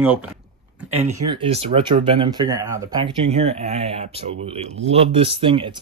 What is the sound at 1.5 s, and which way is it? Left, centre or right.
Speech, centre.